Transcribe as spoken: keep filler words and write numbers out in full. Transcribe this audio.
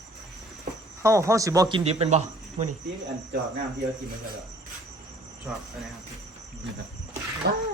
เฮาเฮาสิบ่กินดิบเป็นบ่มื้อนี้ ที่อันจอกน้ำที่เรากินไม่ใช่เหรอ ชอบอะไรครับ